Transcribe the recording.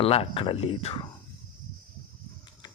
అక్కడ లేదు.